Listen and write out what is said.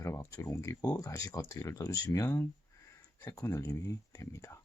앞쪽으로 옮기고 다시 겉트기를 떠주시면 세코 늘림이 됩니다.